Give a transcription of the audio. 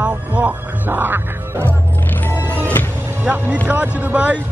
Prachtig zaak. Ja, nitraatje erbij.